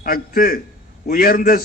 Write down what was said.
அஃது உயர்ந்த.